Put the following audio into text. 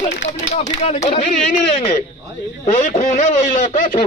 और फिर यही नहीं रहेंगे, वही खून है, वही इलाका छोड़।